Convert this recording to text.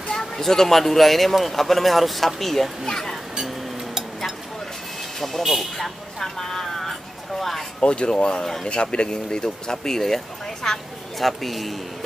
Ini soto Madura ini emang apa namanya harus sapi ya? Iya. Campur. Campur apa, Bu? Campur sama jeroan. Oh, jeroan. Ini sapi, daging itu sapi lah ya. Pokoknya sapi. Ya. Sapi.